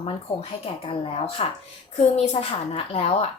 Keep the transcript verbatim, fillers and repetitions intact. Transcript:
มั่นคงให้แก่กันแล้วค่ะ คือมีสถานะแล้วอ่ะ